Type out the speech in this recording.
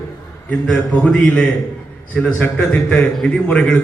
இந்த பகுதியிலே சில சட்டத்திட்ட விதிமுறைகளுக்கு.